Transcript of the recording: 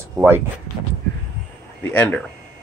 like the Ender.